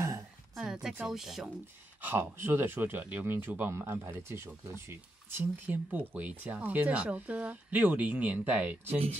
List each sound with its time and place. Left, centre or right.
0.6 s a sound: centre
1.0 s speech: centre
2.0 s speech: right